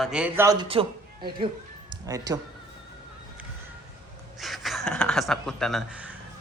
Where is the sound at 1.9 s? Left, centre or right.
Centre.